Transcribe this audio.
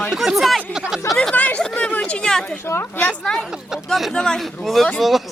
Куцай, ти знаєш, що ми вчиняти? Я знаю. Добре, давай. Молитва.